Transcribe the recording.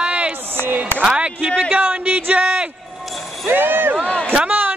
Nice. All right, keep it going, DJ. Come on.